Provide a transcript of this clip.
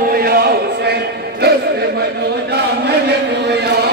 या हुसैन, दस्त मनो दामन।